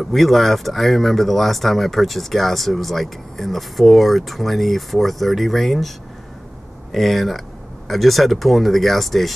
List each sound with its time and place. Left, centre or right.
0.0 s speech: centre
6.9 s speech: centre